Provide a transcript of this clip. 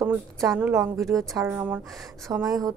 তোমরা জানো long video ছাড়ার আমার সময়।